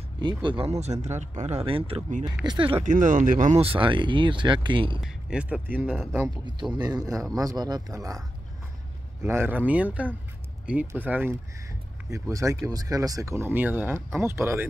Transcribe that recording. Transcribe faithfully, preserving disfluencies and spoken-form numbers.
Y pues vamos a entrar para adentro. Mira, esta es la tienda donde vamos a ir, ya que esta tienda da un poquito más barata la, la herramienta. Y pues saben que pues hay que buscar las economías, ¿verdad? Vamos para adentro.